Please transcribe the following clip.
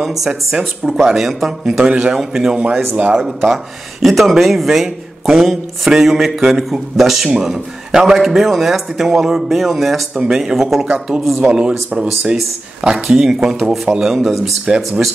700 por 40, então ele já é um pneu mais largo, tá? E também vem com freio mecânico da Shimano. É uma bike bem honesta e tem um valor bem honesto também. Eu vou colocar todos os valores para vocês aqui enquanto eu vou falando das bicicletas. Vou